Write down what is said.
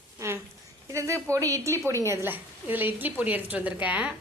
இது வந்து பொடி, இட்லி பொடிங்க. இதில் இட்லி பொடி எடுத்துகிட்டு வந்திருக்கேன்.